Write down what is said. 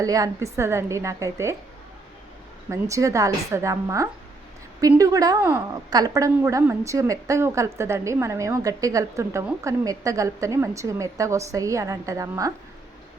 భలే అనిపిస్తుందండి నాకైతే. మంచిగా దాలుస్తుంది అమ్మ. పిండి కూడా కలపడం కూడా మంచిగా మెత్తగా కలుపుతుందండి. మనమేమో గట్టిగా కలుపుతుంటాము, కానీ మెత్తగా కలిపితేనే మంచిగా మెత్తగా వస్తాయి అని అంటుంది అమ్మ.